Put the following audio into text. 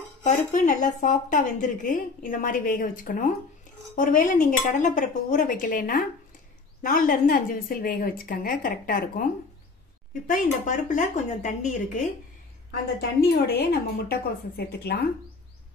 பருப்பு நல்லா சாஃப்டாக வெந்திருக்கு. இந்த மாதிரி வேக வச்சுக்கணும். ஒருவேளை நீங்கள் கடலைப்பருப்பு ஊற வைக்கலைன்னா 4லேருந்து 5 விசில் வேக வச்சுக்கோங்க, கரெக்டாக இருக்கும். இப்போ இந்த பருப்பில் கொஞ்சம் தண்ணி இருக்குது. அந்த தண்ணியோடையே நம்ம முட்டைக்கோசை சேர்த்துக்கலாம்.